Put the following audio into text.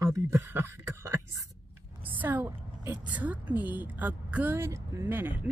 I'll be back, guys. So it took me a good minute.